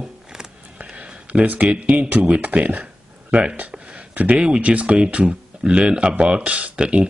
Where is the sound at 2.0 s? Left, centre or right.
Right.